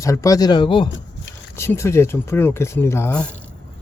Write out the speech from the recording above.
잘 빠지라고 침투제 좀 뿌려 놓겠습니다.